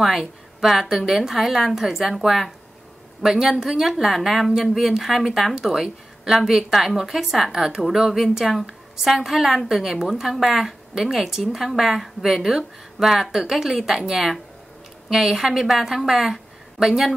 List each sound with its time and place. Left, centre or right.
0.1 s a woman's voice: centre